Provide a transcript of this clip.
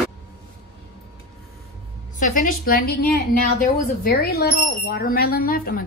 So I finished blending it. Now there was a very little watermelon left. Oh my